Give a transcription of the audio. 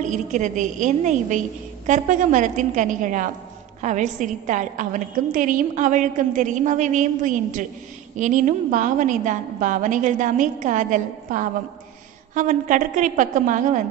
இருக்கிறது. என்ன இவை? கற்பக மரத்தின் கனிகளா? அவள் சிரித்தாள். அவனுக்கும் தெரியும், அவளுக்கும் தெரியும் அவை வேம்பு என்று. எனினும் பாவனைதான். பாவனைகள் தாமே காதல். பாவம். அவன் கடற்கரை பக்கமாக வந்தான்.